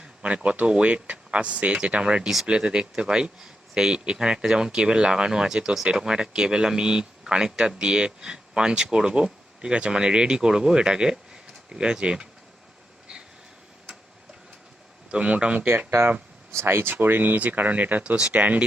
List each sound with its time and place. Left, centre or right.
0.0 s a sound: right
0.4 s speech: right
2.2 s speech: centre
2.5 s speech: centre
15.1 s speech: right
16.6 s speech: right
18.1 s speech: right
18.3 s speech: right